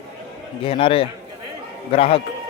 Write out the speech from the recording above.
घेणारे ग्राहक.